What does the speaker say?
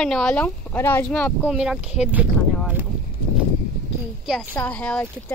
करने वाला हूँ और आज मैं आपको मेरा खेत दिखाने वाला हूँ कि कैसा है और कितना।